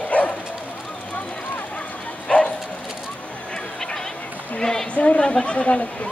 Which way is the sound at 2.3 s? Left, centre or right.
Left.